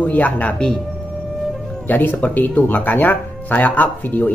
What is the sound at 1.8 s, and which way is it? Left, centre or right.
Speech, left.